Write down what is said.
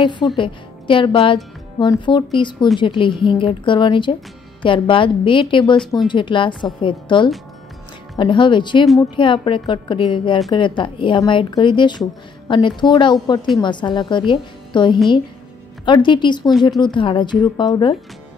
ફૂટે ત્યારબાદ 1/4 ટીસ્પૂન જેટલી હિંગ એડ કરવાની છે. ત્યારબાદ 2 ટેબલ સ્પૂન જેટલા સફેદ તલ અને હવે જે મુઠિયા આપણે કટ કરીને તૈયાર કર્યા હતા એ આમાં એડ કરી દઈશું અને થોડા ઉપરથી મસાલા કરીએ તો અહીં અડધી ટીસ્પૂન જેટલું ધાણા જીરું પાવડર.